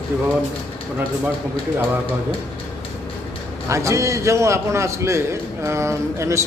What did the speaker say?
ଭବନ ପୁନର୍ନିର୍ମାଣ କମିଟିର ଆବାହକ ଆଜ୍ଞା। ଆଜି ଯେଉଁ ଆପଣ ଆସିଲେ NAC।